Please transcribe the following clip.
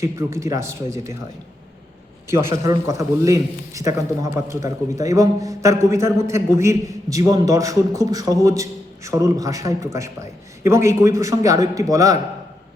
সেই প্রকৃতির আশ্রয় যেতে হয়। কি অসাধারণ কথা বললেন সীতাকান্ত মহাপাত্র তার কবিতা, এবং তার কবিতার মধ্যে এক গভীর জীবন দর্শন খুব সহজ সরল ভাষায় প্রকাশ পায়। এবং এই কবি প্রসঙ্গে আরও একটি বলার।